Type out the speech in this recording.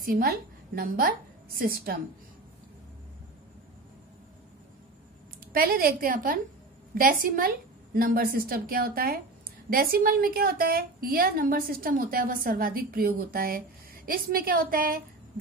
Decimal number system. पहले देखते हैं अपन decimal number system क्या होता है। डेसिमल में क्या होता है, यह नंबर सिस्टम होता है वह सर्वाधिक प्रयोग होता है। इसमें क्या होता है,